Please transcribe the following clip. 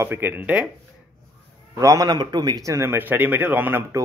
Topic ఏంటంటే Roman number 2 మీకు ఇచ్చిన study material Roman number 2.